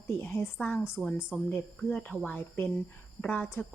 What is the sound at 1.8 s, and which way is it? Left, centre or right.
Speech, centre.